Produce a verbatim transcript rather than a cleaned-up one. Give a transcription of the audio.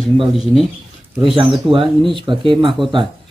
Simpel di sini. Terus yang kedua ini sebagai mahkota.